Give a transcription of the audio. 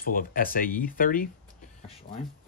Full of SAE 30. Actually.